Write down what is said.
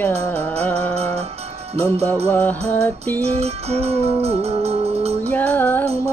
Membawa hatiku yang.